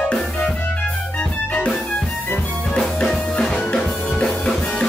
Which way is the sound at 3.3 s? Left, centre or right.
Centre.